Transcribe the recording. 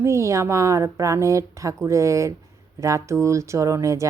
আমি আমার প্রাণের ঠাকুরের রাতুল চরণে।